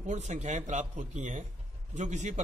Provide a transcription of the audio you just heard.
पूर्ण संख्याएं प्राप्त होती हैं जो किसी।